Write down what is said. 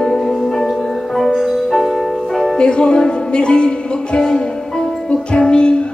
Hérode, Méry, Moquel, Okami,